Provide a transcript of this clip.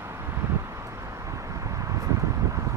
(no speech)